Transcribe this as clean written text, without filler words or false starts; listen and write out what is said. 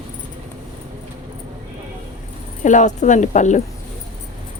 ఇలా వస్తుందండి పళ్ళు.